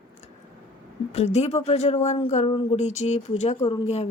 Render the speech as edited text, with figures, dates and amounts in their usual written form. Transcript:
दीप प्रज्वलन करून गुढीची पूजा करून घ्यावी.